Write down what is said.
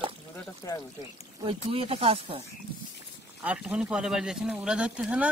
ওই তুই একটা কাজ কর, আর একটুখানি পরে বাড়ি যাচ্ছি না, ওরা ধরতেছে না।